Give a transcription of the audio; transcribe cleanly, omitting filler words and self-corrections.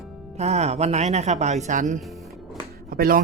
ถ้าวันไหนนะครับบ่าวอีสาน เอาไปลอง